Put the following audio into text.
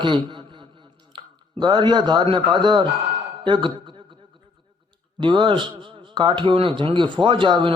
ગારિયા ધારને પાદર એક દિવસ કાઠીઓની જંગી ફોજ આવીને.